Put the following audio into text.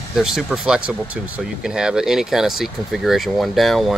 They're super flexible too, so you can have any kind of seat configuration, one down, one